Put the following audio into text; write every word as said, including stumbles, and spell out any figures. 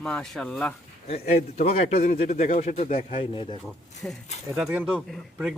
মাশাআল্লাহ। এই তোমাকে একটা জিনিস যেটা দেখাবো সেটা দেখাই নাই, দেখো এটাতে কিন্তু।